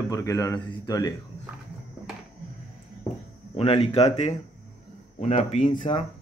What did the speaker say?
Porque lo necesito lejos. Un alicate, una pinza.